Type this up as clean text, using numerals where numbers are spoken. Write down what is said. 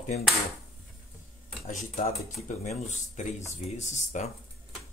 Tendo agitado aqui pelo menos 3 vezes, tá?